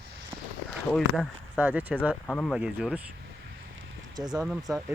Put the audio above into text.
O yüzden sadece Ceza Hanım'la geziyoruz. Ceza Hanımsa.